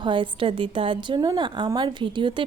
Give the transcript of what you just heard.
ভয়েসটা দিই, তার জন্য না আমার ভিডিওতে।